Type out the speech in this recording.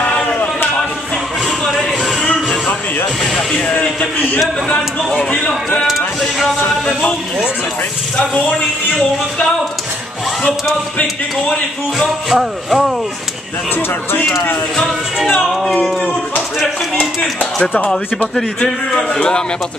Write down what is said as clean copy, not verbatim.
Det var mye. Mister ikke mye, men det er nok til at playground er level. Der går han inn i overlock. Knockout, begge går i full lock. Oh. Den Han treffer meter. Dette har vi ikke batteri til. Jo, jeg har med batteri.